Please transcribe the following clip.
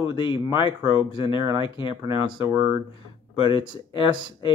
The microbes in there, and I can't pronounce the word, but it's